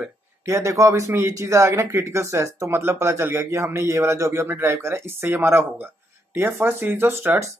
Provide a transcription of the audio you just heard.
ठीक है, देखो अब इसमें ये चीज आ गई ना क्रिटिकल स्ट्रेस, तो मतलब पता चल गया कि हमने ये वाला जो अभी हमने ड्राइव करा है इससे ही हमारा होगा। ठीक है, first series of struts.